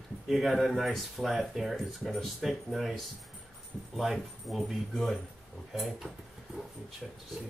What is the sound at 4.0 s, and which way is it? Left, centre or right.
Speech, centre.